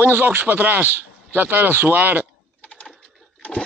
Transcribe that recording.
Põe os óculos para trás. Já está a suar.